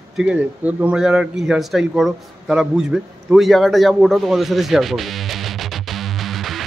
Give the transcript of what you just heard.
ঠিক আছে? তো তোমরা যারা আর কি হেয়ার স্টাইল করো তারা বুঝবে। তো ওই জায়গাটা যাবো, ওটাও তোমাদের সাথে শেয়ার করবো।